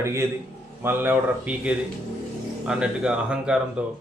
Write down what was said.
అడిగేది, మనల్ని ఎవడరా పీకేది అన్నట్టుగా అహంకారంతో.